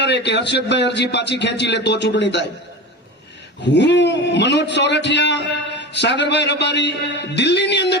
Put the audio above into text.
કે હર્ષદભાઈ અરજી પાછી ખેંચી લે તો ચૂંટણી થાય. હું, મનોજ સોરઠિયા, સાગરભાઈ રબારી દિલ્હીની અંદર.